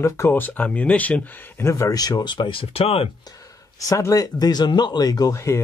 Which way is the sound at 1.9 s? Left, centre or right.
Left.